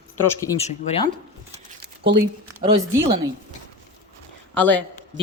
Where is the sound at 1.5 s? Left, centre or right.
Right.